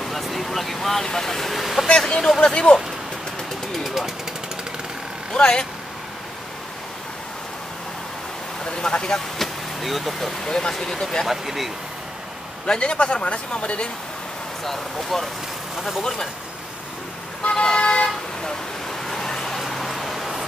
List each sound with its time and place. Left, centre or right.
0.0 s a sound: centre
1.9 s speech: centre
3.7 s jackhammer: centre
5.3 s speech: left
8.6 s speech: left
9.4 s vehicle: centre
10.4 s speech: centre
11.2 s speech: centre
12.6 s speech: left
14.6 s speech: centre
17.4 s toot: left; by 20.4 s centre